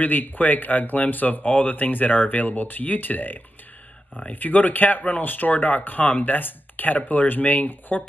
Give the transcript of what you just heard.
Really quick glimpse of all the things that are available to you today. If you go to catrentalstore.com, that's Caterpillar's main